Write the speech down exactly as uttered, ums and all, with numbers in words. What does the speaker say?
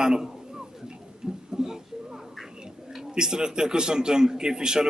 Kívánok! Tisztelettel köszöntöm képviselő.